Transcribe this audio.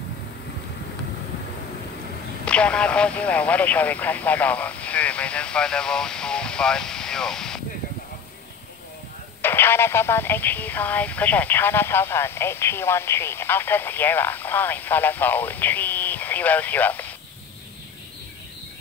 Jet 940, what is your request level? 3, maintain flight level 250. China Southern 835, correction, China Southern 8313, after Sierra, climb flight level 300.